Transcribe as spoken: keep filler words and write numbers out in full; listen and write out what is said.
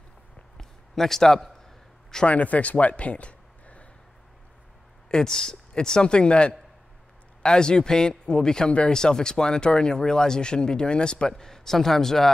Next up, trying to fix wet paint. It's, it's something that as you paint will become very self-explanatory and you'll realize you shouldn't be doing this, but sometimes uh,